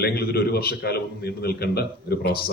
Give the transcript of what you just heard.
അല്ലെങ്കിൽ ഇതൊരു വർഷക്കാലം ഒന്നും നീണ്ടു നിൽക്കേണ്ട ഒരു പ്രോസസ്സ്.